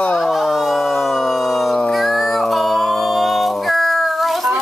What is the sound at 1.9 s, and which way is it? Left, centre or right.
Music, centre.